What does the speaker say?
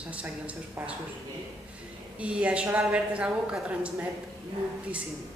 A seguir els seus passos. I això l'Albert és algo que transmet moltíssim.